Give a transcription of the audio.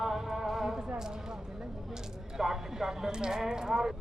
گھٹ گھٹ میں ہر۔